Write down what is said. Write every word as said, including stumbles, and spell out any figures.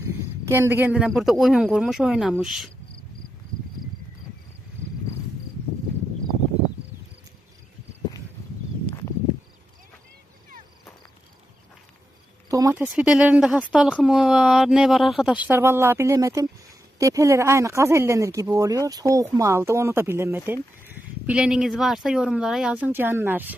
Kendi kendine burada oyun kurmuş, oynamış. Domates fidelerinde hastalık mı var, ne var arkadaşlar, vallahi bilemedim. Depeleri aynı gazellenir gibi oluyor. Soğuk mu aldı onu da bilemedim. Bileniniz varsa yorumlara yazın canlar.